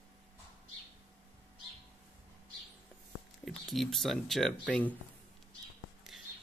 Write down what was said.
It keeps on chirping.